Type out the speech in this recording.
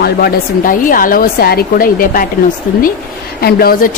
Borders ఉంటాయి. All over sari కూడా ఇదే ప్యాటర్న్ వస్తుంది. And blouse.